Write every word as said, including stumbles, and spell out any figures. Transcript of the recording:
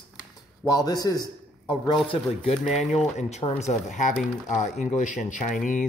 While this is a relatively good manual in terms of having uh, English and Chinese,